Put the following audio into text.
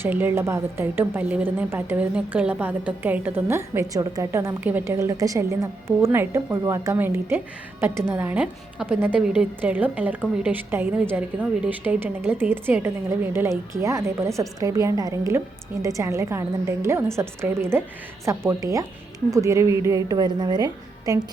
ശല്യമുള്ള ഭാഗത്തായിട്ടും പല്ലി വരുന്നതും പാറ്റ വരുന്നതൊക്കെ ഉള്ള ഭാഗത്തൊക്കെ ആയിട്ടതൊന്ന് വെച്ച് കൊടുക്കുക കേട്ടോ. നമുക്ക് ഇവറ്റകളുടെയൊക്കെ ശല്യം പൂർണ്ണമായിട്ടും ഒഴിവാക്കാൻ വേണ്ടിയിട്ട് പറ്റുന്നതാണ്. അപ്പോൾ ഇന്നത്തെ വീഡിയോ ഇത്രയേ ഉള്ളൂ. എല്ലാവർക്കും വീഡിയോ ഇഷ്ടമായി എന്ന് വിചാരിക്കുന്നു. വീഡിയോ ഇഷ്ടമായിട്ടുണ്ടെങ്കിൽ തീർച്ചയായിട്ടും നിങ്ങൾ വീഡിയോ ലൈക്ക് ചെയ്യുക. അതേപോലെ സബ്സ്ക്രൈബ് ചെയ്യാണ്ട് ആരെങ്കിലും എന്റെ ചാനൽ കാണുന്നുണ്ടെങ്കിൽ ഒന്ന് സബ്സ്ക്രൈബ് ചെയ്ത് സപ്പോർട്ട് ചെയ്യുക. പുതിയൊരു വീഡിയോ ആയിട്ട് വരുന്നവരെ thank.